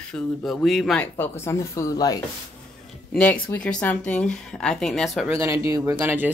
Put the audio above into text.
Food, but we might focus on the food like next week or something. I think that's what we're gonna do. We're gonna just